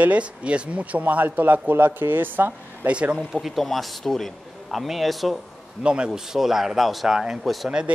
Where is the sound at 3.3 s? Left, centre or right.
Centre.